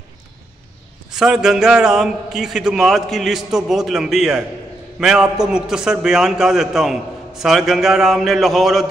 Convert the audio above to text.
Sir Gangaram की खिदमात की list तो बहुत लंबी है, मैं आपको मुख्तसर बयान कर देता हूँ। सर गंगाराम ने लाहौर और।